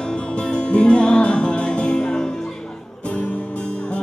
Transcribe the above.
Dinai.